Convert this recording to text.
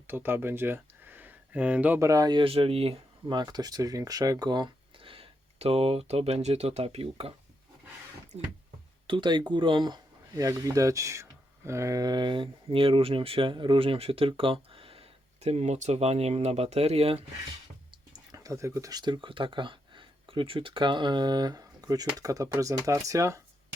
To ta będzie dobra. Jeżeli ma ktoś coś większego, to będzie to ta piłka. Tutaj górą, jak widać, nie różnią się, różnią się tylko tym mocowaniem na baterię. Dlatego też tylko taka króciutka ta prezentacja.